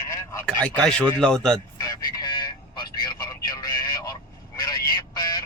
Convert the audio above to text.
काय काय शोध लावतात. ट्रैफिक है, फर्स्ट गियर पर हम चल रहे हैं और मेरा ये पैर।